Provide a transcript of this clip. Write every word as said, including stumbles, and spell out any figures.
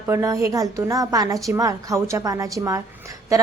आपण हे घालतो ना पानाची माळ, खाऊच्या पानाची माळ, तर.